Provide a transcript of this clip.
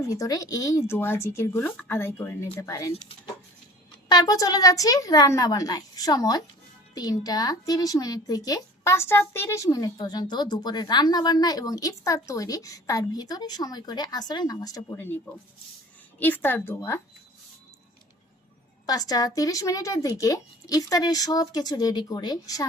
ভিতরে এই দোয়া জিকিরগুলো আদায় করে নিতে পারেন। তারপর চলে যাচ্ছি রান্না বান্নায়। সময় 3টা 30 মিনিট থেকে 5টা 30 মিনিট পর্যন্ত দুপুরের রান্না বান্না এবং ইফতার তৈরি, তার ভিতরে সময় করে আসরের নামাজটা পড়ে নিব। ইফতার দোয়া 5টা 30 মিনিটের দিকে ইফতারের সব কিছু রেডি করে।